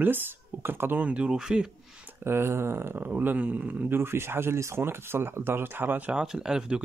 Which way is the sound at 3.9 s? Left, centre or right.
Right.